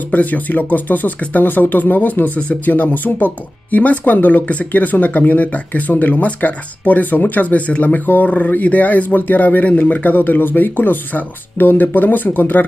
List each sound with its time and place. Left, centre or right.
0.1 s speech: left